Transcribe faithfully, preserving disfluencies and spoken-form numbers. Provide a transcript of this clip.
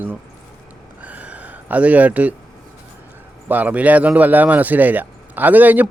അത് കേട്ട് അറബിയിലായതുകൊണ്ട് വല്ലാതെ മനസ്സിലായില്ല. അത് കഴിഞ്ഞ്.